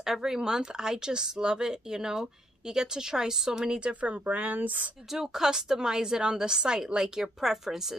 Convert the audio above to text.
Every month. I just love it, you know. You get to try so many different brands. You do customize it on the site, like your preferences.